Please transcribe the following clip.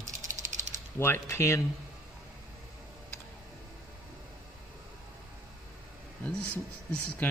White pin. Now this is going.